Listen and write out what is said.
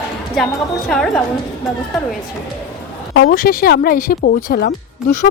জামা কাপড় ছাড়ারও ব্যবস্থা রয়েছে। অবশেষে আমরা এসে পৌঁছালাম 200।